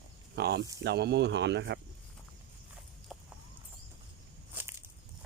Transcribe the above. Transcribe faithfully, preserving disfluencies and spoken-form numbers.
หอมดอกมะม่วงหอมนะครับ